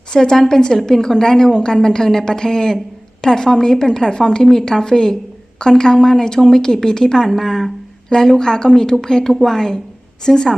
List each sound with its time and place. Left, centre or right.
0.1 s a woman's voice: centre